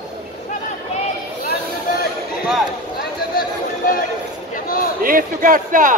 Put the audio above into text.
Isso, Garça!